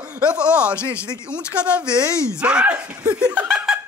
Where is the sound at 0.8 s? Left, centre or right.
Left.